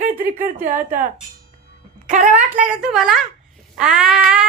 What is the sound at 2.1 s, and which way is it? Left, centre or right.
Speech, right.